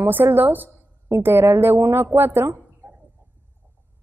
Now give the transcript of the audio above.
El 2, integral de 1 a 4.